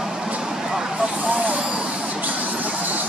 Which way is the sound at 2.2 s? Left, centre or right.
Right.